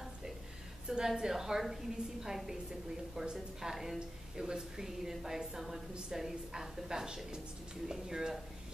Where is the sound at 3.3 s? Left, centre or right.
Centre.